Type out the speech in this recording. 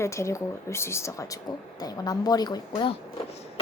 데리고 올 수 있어가지고 일단 이건 안 버리고 있고요.